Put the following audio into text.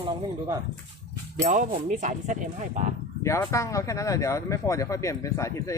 ลองวิ่งดูก่อน เดี๋ยวผมมีสาย TZM ให้ป๋า เดี๋ยวตั้งเอาแค่นั้นแหละเดี๋ยวไม่พอเดี๋ยวค่อยเปลี่ยนเป็นสาย TZM.